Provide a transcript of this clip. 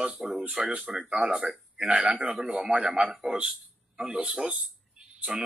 Por los usuarios conectados a la red. En adelante nosotros los vamos a llamar hosts, ¿no? Los hosts son